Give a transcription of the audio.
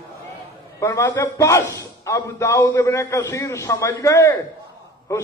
फरमाते बस अब दाऊद इब्ने कसीर समझ गए।